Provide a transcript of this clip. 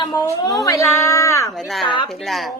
หมู ไว้ลาบ ไว้ลาบ มีตับ เฮ็ดลาบ